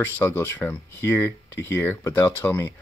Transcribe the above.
First cell goes from here to here, but that'll tell me